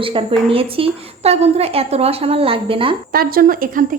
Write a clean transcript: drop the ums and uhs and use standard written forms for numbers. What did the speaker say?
পরিষ্কার করে নিয়েছি। তবে বন্ধুরা এত রস আমার লাগবে না, তার জন্য এখান থেকে।